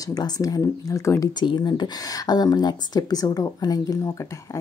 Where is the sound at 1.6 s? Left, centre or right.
Left.